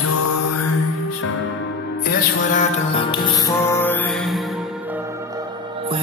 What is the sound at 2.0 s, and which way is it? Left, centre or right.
Music, left.